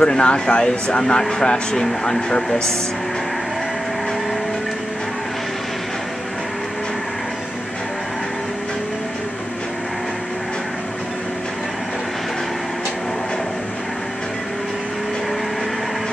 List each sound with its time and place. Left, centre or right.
0.0 s speech: left
1.9 s speech: centre